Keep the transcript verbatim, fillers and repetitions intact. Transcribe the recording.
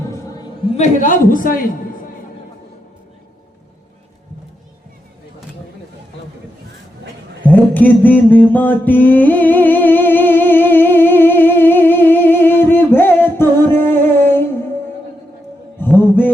মেহরাব হুসাইন। একদিন মাটির ভেতরে হবে।